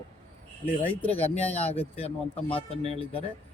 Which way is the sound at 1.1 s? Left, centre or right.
Left.